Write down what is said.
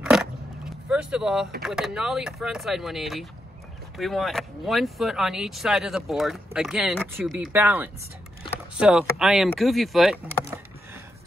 First of all, with a nollie frontside 180, we want one foot on each side of the board, again, to be balanced. So I am goofy foot.